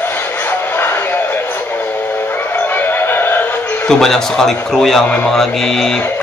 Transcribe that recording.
Tuh banyak sekali kru yang memang lagi.